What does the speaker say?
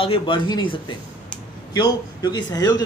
आगे बढ़ ही नहीं सकते। क्यों? क्योंकि सहयोग।